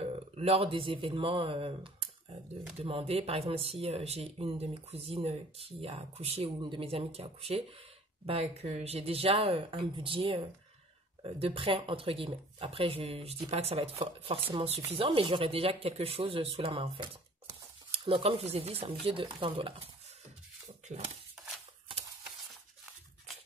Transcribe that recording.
Lors des événements demandés, par exemple, si j'ai une de mes cousines qui a accouché ou une de mes amies qui a accouché, bah, que j'ai déjà un budget de prêt, entre guillemets. Après, je ne dis pas que ça va être forcément suffisant, mais j'aurai déjà quelque chose sous la main, en fait. Donc, comme je vous ai dit, c'est un budget de 20 $. Donc là,